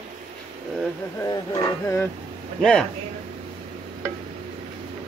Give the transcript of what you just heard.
Nah.